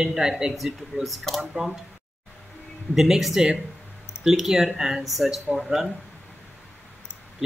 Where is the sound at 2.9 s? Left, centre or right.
Centre.